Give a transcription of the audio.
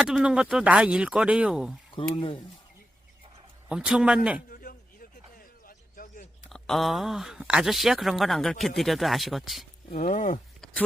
다듬는 것도 나 일거리요. 그러네. 엄청 많네. 아저씨야 그런 건 안 그렇게 드려도 아시겠지. 어.